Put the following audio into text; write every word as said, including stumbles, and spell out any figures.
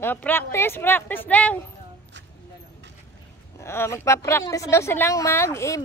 Oh, practice, practice daw. Ah, magpa-practice daw silang mag.